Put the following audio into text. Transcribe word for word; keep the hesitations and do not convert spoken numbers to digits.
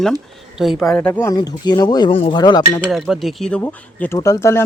নিলাম। তো এই পায়রাটাকেও আমি ঢুকিয়ে নেবো এবং ওভারঅল আপনাদের একবার দেখিয়ে দেবো যে টোটাল তাহলে।